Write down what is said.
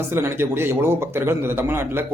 மனசுல நினைக்கக்கூடிய எவ்வளவோ பக்தர்கள் இந்த தமிழ்நாட்டில்.